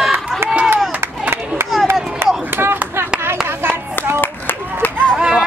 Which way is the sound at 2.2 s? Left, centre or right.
Right.